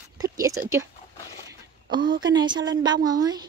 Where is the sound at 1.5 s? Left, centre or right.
Centre.